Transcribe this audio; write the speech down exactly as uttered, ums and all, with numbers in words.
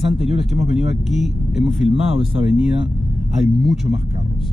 Anteriores que hemos venido aquí, hemos filmado esta avenida, hay mucho más carros.